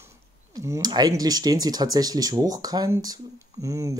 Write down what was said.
Eigentlich stehen sie tatsächlich hochkant.